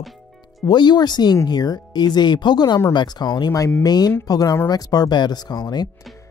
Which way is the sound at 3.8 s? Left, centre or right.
Left.